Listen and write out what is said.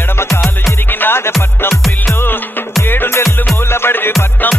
ఎడమ కాలు ఇరిగినాద పట్నం పిల్లు, 7 నెలలు మూలబడి పట్నం.